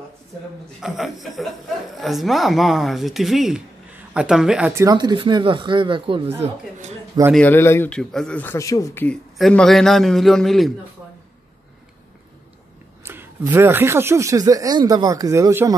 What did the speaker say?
אז מה, זה טבעי. אתה מבין, צילמתי לפני ואחרי והכל וזה. אוקיי, מעולה. ואני אעלה ליוטיוב. אז זה חשוב, כי אין מראה עיניים ממיליון מילים. נכון. והכי חשוב שזה אין דבר כזה, לא שם.